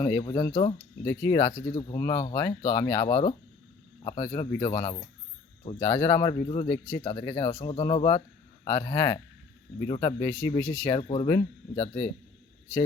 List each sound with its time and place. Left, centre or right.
0.0 s speech: centre
1.0 s speech: centre
1.4 s speech: left